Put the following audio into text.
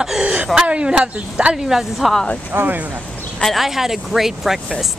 I don't even have to talk. I don't even have to. And I had a great breakfast.